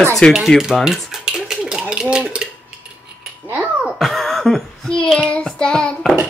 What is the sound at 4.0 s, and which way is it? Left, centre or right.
Throat clearing, centre.